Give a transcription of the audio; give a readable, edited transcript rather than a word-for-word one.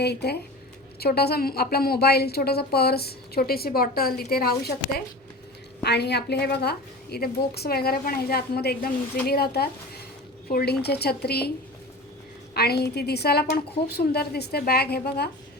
इथे छोटासा आपला मोबाईल, छोटासा पर्स, छोटीशी बॉटल इथे राहू शकते. आणि आपले हे बघा, इथे बुक्स वगैरे पण ह्याच्या आतमध्ये एकदम इझिली राहतात. फोल्डिंगचे छत्री आणि ती दिसायला पण खूप सुंदर दिसते बॅग. हे बघा.